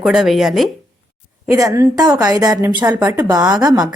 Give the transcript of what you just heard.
కూడా వేయాలి. ఇదంతా ఒక 5-6 నిమిషాల పాటు బాగా మగ్గ.